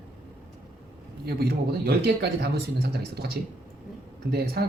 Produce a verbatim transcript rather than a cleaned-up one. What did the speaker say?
이게 뭐 이런 거거든. 열 개까지 담을 수 있는 상자가 있어. 똑같이. 근데 상